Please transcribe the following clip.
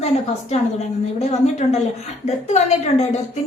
തന്നെ ഫസ്റ്റാണ് തുടങ്ങുന്നത്. ഇവിടെ വന്നിട്ടുണ്ടല്ലോ, ഡെത്ത് വന്നിട്ടുണ്ട്. ഡെത്തിന്റെ.